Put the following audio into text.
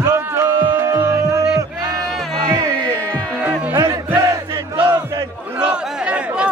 El 3, en 2, en 1.